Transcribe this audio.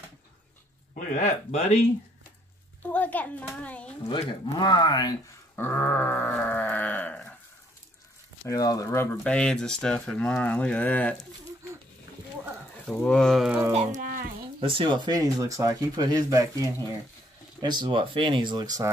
Look at that, buddy. Look at mine. Look at mine. Look at all the rubber bands and stuff in mine. Look at that. Whoa. Whoa. Look at mine. Let's see what Finny's looks like. He put his back in here. This is what Finny's looks like.